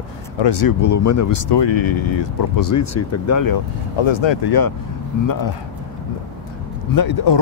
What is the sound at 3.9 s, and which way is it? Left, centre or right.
Speech, left.